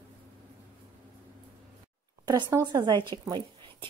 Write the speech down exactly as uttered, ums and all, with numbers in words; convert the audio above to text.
Проснулся зайчик мой.